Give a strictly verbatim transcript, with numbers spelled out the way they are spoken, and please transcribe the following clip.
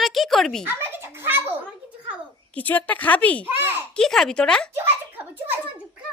তোরা কি করবি? আমরা কিছু খাবো। আমরা কিছু খাবো। কিছু একটা খাবি? হ্যাঁ। কি খাবি তোরা? চুপা চুপ খাবো, চুপা চুপ।